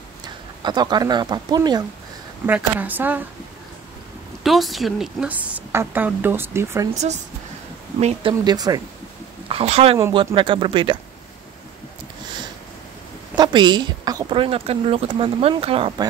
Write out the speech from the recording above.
Atau karena apapun yang mereka rasa those uniqueness atau those differences made them different. Hal-hal yang membuat mereka berbeda. Tapi aku perlu ingatkan dulu ke teman-teman kalau apa.